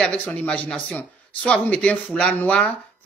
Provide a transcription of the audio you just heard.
Avec son imagination. Soit vous mettez un foulard noir,